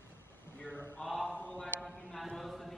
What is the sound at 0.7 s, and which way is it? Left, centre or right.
Mantra, left.